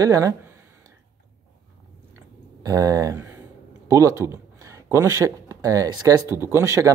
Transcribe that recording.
Né? Pula tudo. Esquece tudo. Quando chegar